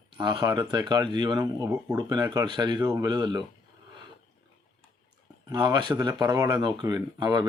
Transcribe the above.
ആഹാരത്തേക്കാൾ ജീവനും ഉടുപ്പിനേക്കാൾ ശരീരവും വലുതല്ലോ. ആകാശത്തിലെ പറവകളെ നോക്കുവിൻ. അവ